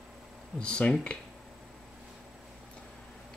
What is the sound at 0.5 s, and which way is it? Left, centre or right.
Speech, centre.